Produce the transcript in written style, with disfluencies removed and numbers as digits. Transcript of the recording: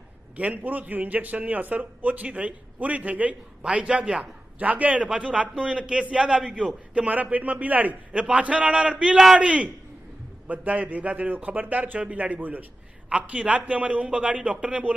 ઘેન પૂરું થયું, ઇન્જેક્શનની અસર ઓછી થઈ, પૂરી થઈ ગઈ. ભાઈ જાગ્યા. જાગ્યા એટલે પાછું રાતનો એને કેસ યાદ આવી ગયો કે મારા પેટમાં બિલાડી. એટલે પાછા રાડા બિલાડી. બધાએ ભેગા થઈ, ખબરદાર છે બિલાડી બોલ્યો છે, આખી રાત તે અમારી ઊંઘ બગાડી, ડોક્ટરને બોલાવ.